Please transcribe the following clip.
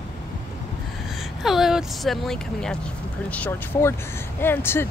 Hello, it's Emily coming at you from Prince George Ford, and